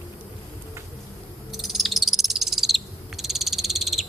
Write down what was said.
(no speech)